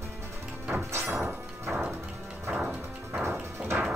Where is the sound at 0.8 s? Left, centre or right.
Right.